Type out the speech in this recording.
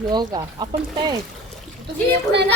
हो का? आपण काय?